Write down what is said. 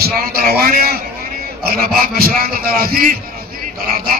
مشرانو ته روان یم، اگر بعد مشران ته راځي قرارداد.